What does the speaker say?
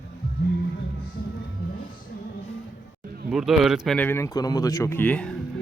Burada öğretmen evinin konumu da çok iyi.